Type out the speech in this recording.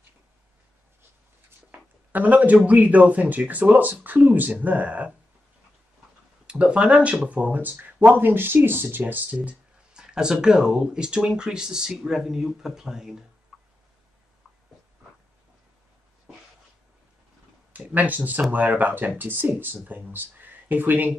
And I'm not going to read the whole thing to you because there were lots of clues in there. But financial performance, one thing she suggested as a goal is to increase the seat revenue per plane. It mentions somewhere about empty seats and things. If we